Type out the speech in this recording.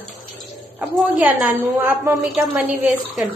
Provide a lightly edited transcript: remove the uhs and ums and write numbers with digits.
अब हो गया नानू, आप मम्मी का मनी वेस्ट कर।